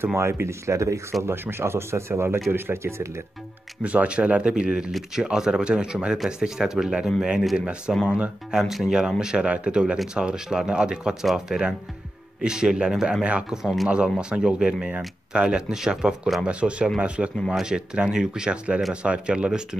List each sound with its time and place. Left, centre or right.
0.0 s speech: right
1.2 s speech: right
3.8 s speech: right; by 9.1 s centre
9.2 s speech: centre
13.2 s speech: right